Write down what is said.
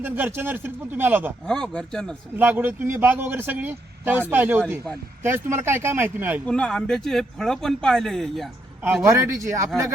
घरच्या नर्सरीत पण तुम्ही आला होता? हो, घरच्या नर्सरी. लागवड तुम्ही बाग वगैरे सगळी त्यावेळेस पाहिले होते. पाहिले. त्यावेळेस तुम्हाला काय काय माहिती मिळाली? पुन्हा आंब्याचे हे फळं पण पाहिले या. व्हरायटीची आपल्या.